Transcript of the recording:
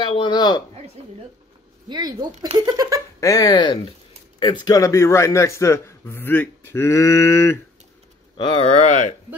That one up. I just leave it up. Here you go. And it's gonna be right next to Victini. All right.